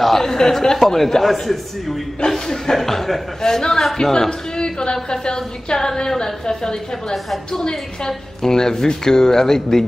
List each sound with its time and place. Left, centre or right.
0.0 s a man's voice: centre
0.7 s speech: centre
2.1 s a man's voice: centre
8.4 s a man's voice: centre